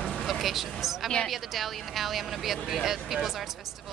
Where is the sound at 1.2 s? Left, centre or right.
Centre.